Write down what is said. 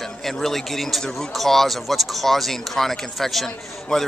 And really getting to the root cause of what's causing chronic infection, whether